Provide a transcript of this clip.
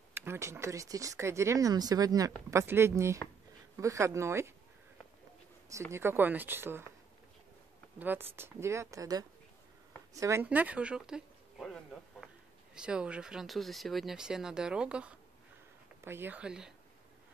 Очень туристическая деревня, но сегодня последний выходной. Сегодня какое у нас число? 29, да? C'est 29 aujourd'hui? Все, уже французы сегодня все на дорогах. Поехали.